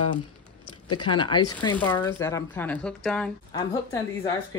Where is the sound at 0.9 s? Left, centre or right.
Centre.